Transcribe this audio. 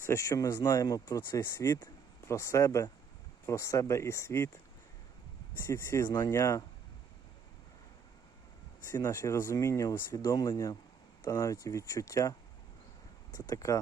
Все, що ми знаємо про цей світ, про себе і світ, всі-всі знання, всі наші розуміння, усвідомлення та навіть відчуття, це така